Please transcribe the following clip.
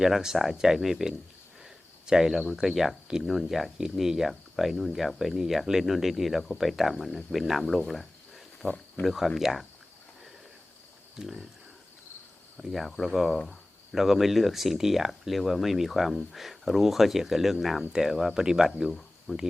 จะรักษาใจไม่เป็น ใจเรามันก็อยากกินนู่นอยากกินนี่อยากไปนู่นอยากไปนี่อยากเล่นนู่นเล่นนี่เราก็ไปตามมันเป็นนามโลกละเพราะด้วยความอยาก อยากแล้วก็เราก็ไม่เลือกสิ่งที่อยากเรียกว่าไม่มีความรู้เข้าใจกับเรื่องนามแต่ว่าปฏิบัติอยู่บางที